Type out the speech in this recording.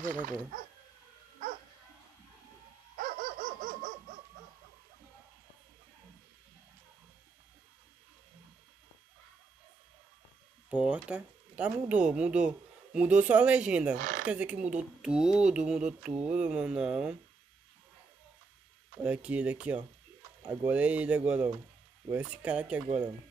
Jogar agora. Porta. Tá, mudou, mudou. Mudou só a legenda. Não quer dizer que mudou tudo, mudou tudo, mano, não. Olha aqui, ele aqui, ó. Agora é ele agora, ó. Agora é esse cara aqui agora, ó.